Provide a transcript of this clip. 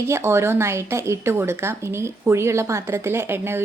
ഓരോന്നായിട്ട് ഇട്ട് കൊടുക്കാം. ഇനി കുഴിയുള്ള പാത്രത്തിൽ എണ്ണ.